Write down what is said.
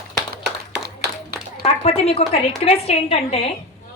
కాకపోతే మీకు ఒక రిక్వెస్ట్ ఏంటంటే,